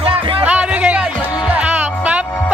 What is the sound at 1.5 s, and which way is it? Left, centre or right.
Music, right.